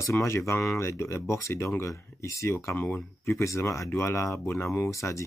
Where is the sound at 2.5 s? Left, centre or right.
Left.